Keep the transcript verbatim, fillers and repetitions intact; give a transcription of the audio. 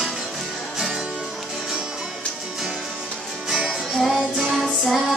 Head down south.